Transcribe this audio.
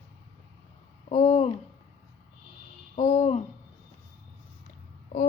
Ôm. Ôm.